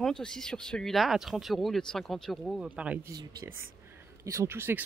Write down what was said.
Aussi sur celui-là à 30 € au lieu de 50 €, pareil, 18 pièces. Ils sont tous